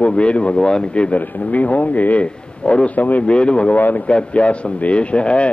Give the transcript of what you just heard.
वेद भगवान के दर्शन भी होंगे और उस समय वेद भगवान का क्या संदेश है।